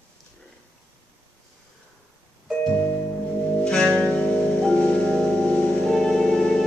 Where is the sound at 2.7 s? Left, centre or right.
Left.